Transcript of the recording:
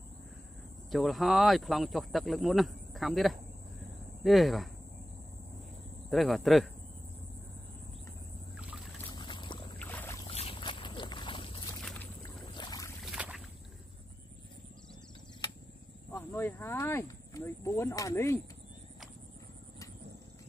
ចូលហើយប្លង់ចុះទឹកលើកមុនណាខំទៀតទេបាទត្រូវបាទត្រូវអស់នុយហើយនុយ4អស់លីង។